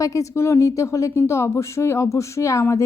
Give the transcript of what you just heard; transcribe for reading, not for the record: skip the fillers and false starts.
প্যাকেজগুলো নিতে হলে কিন্তু অবশ্যই অবশ্যই আমাদের।